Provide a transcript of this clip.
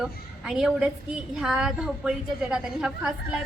आणि एवढंच की ह्या धावपळीच्या जगात आणि ह्या फास्ट लाईफ.